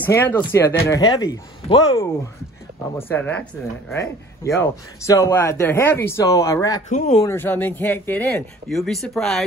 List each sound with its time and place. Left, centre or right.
0.0 s a man's voice: centre
6.9 s speech: left
7.2 s a man's voice: centre